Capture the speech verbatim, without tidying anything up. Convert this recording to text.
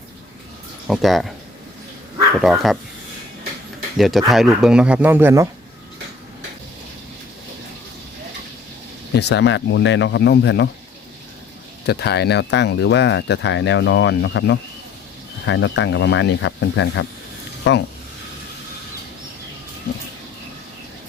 โอเค กดออกครับ เดี๋ยวจะถ่ายรูปเบิ้งเนาะครับน้องเพื่อนเนาะ นี่สามารถหมุนได้เนาะครับน้องเพื่อนเนาะ จะถ่ายแนวตั้งหรือว่าจะถ่ายแนวนอนเนาะครับเนาะ ถ่ายแนวตั้งก็ประมาณนี้ครับเพื่อนๆครับ กล้อง